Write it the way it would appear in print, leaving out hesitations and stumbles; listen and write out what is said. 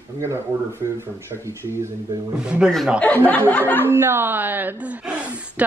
I'm going to order food from Chuck E. Cheese. Anybody want some? No, you're not. No, you're not. Stop.